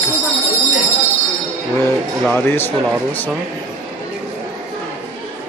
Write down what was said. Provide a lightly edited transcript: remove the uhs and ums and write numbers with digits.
والعريس والعروسة.